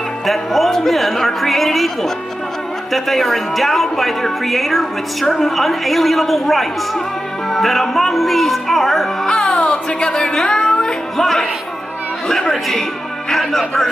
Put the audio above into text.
That all men are created equal, that they are endowed by their Creator with certain unalienable rights, that among these are... All together now! Life, liberty, and the